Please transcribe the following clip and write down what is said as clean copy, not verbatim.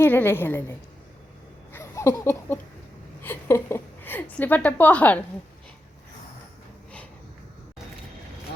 হেলেলে হেলেলে স্লিপারটা পর।